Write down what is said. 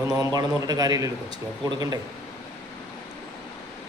നോമ്പാണെന്ന് പറഞ്ഞിട്ട് കാര്യമില്ലല്ലോ, കൊച്ചുങ്ങൾക്ക് കൊടുക്കണ്ടേ.